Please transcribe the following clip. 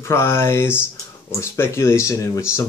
Surprise or speculation in which some.